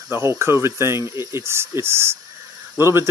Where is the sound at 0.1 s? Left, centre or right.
Right.